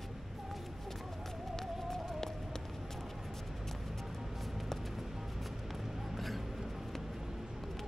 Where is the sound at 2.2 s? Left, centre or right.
Centre.